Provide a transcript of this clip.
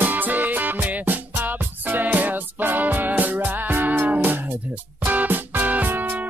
Take me upstairs for a ride.